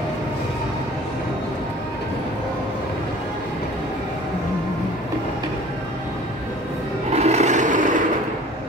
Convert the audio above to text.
(no speech)